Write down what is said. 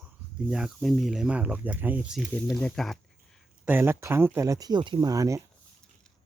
วิญญาก็ไม่มีอะไรมากหรอกอยากให้ FC เห็นบรรยากาศ แต่ละครั้งแต่ละเที่ยวที่มาเนี่ย